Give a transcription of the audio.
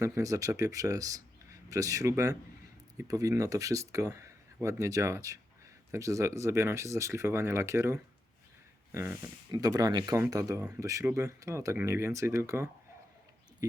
Następnie zaczepię przez śrubę i powinno to wszystko ładnie działać. Także zabieram się za szlifowanie lakieru, dobranie kąta do śruby, to tak mniej więcej tylko.